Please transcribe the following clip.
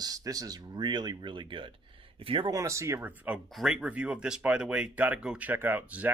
This is really, really good. If you ever want to see a great review of this, by the way, got to go check out